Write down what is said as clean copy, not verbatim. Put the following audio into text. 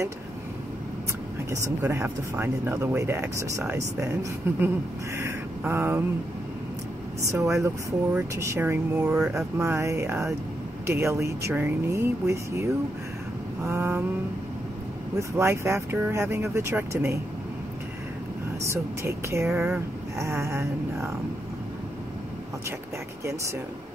I guess I'm going to have to find another way to exercise then. So I look forward to sharing more of my daily journey with you, with life after having a vitrectomy. So take care, and I'll check back again soon.